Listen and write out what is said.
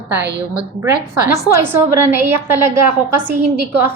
Tayo mag-breakfast. Naku, ay sobra naiyak talaga ako kasi hindi ko